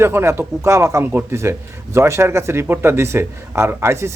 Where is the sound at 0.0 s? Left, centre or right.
Right.